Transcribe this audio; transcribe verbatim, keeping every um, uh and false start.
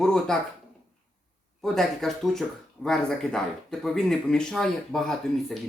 Беру так по декілька штучок вверх закидаю. Типу він не помішає, багато місця він.